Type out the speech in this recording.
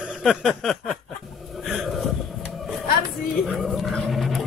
Arsi.